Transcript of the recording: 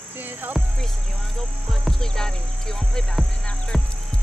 Do you need help? Risa, do you want to go? Actually, Daddy, do you want to play badminton after?